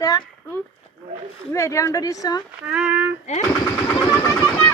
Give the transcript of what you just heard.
ഇനി വരികണ്ടൊരു ദിവസം. ഏ?